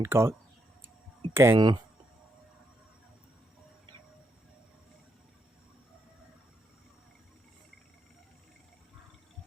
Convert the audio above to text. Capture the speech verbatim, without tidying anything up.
เกาะ แก่ง